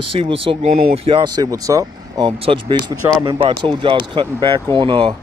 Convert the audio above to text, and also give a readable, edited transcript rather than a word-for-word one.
See what's going on with y'all. Say what's up. Touch base with y'all. Remember I told y'all I was cutting back on